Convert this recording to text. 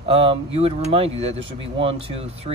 You would remind you that this would be 1, 2, 3.